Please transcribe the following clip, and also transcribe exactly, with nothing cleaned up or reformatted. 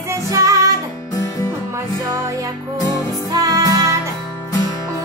Desejada, uma joia cobiçada.